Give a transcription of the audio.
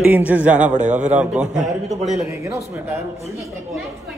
Inches जाना पड़ेगा फिर आपको। टायर भी तो बड़े लगेंगे ना उसमें, टायर थोड़ी ना ट्रक वाला।